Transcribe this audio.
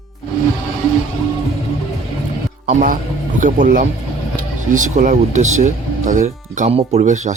আমরা ঢুকে পড়লাম ঋষিখোলার উদ্দেশ্যে তাদের গ্রাম্য পরিবেশ।